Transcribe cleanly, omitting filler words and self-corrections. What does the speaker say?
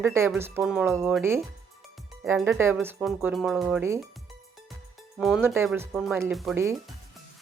2 table spoon മുളക് പൊടി, 2 table spoon കുരുമുളക് പൊടി, 3 ടേബിൾ സ്പൂൺ മല്ലിപ്പൊടി.